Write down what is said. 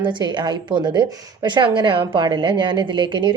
ആയിപ്പോകുന്നത്. പക്ഷെ അങ്ങനെ ആവാൻ പാടില്ല. ഞാനിതിലേക്ക് ഇനി ഒരു